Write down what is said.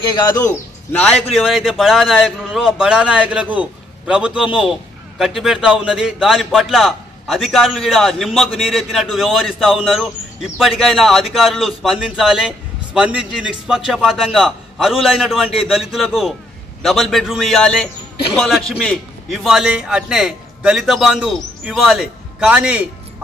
కాదు, నాయకులు ఎవరైతే బడా నాయకులు ఉన్నారో ఆ బడా నాయకులకు ప్రభుత్వము కట్టిపెడతా ఉన్నది. దాని పట్ల అధికారులు కూడా నిమ్మకు నీరెత్తినట్టు వ్యవహరిస్తూ ఉన్నారు. ఇప్పటికైనా అధికారులు స్పందించాలి. స్పందించి నిష్పక్షపాతంగా అర్హులైనటువంటి దళితులకు డబుల్ బెడ్రూమ్ ఇవ్వాలి, గృహలక్ష్మి ఇవ్వాలి, అట్నే దళిత బంధు ఇవ్వాలి. కానీ